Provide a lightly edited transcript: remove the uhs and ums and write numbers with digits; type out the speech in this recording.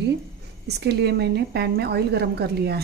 इसके लिए मैंने पैन में ऑयल गरम कर लिया है।